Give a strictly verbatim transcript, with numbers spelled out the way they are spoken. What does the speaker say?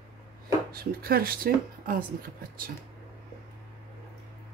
Şimdi karıştırayım, ağzını kapatacağım.